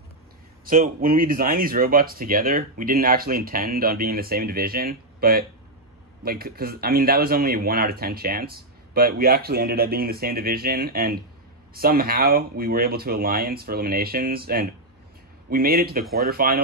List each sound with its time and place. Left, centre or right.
0.7 s speech: right